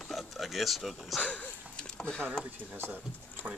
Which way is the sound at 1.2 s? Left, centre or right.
Left.